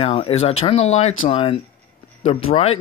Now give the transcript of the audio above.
Now, as I turn the lights on, the bright